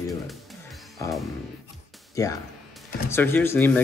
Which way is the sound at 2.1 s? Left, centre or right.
Centre.